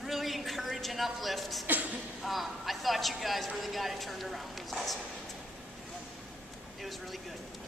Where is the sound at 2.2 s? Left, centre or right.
Centre.